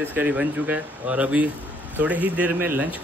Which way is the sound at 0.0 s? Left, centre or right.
Centre.